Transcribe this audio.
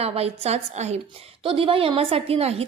लावायचाच आहे. तो दिवा यमासाठी नाही.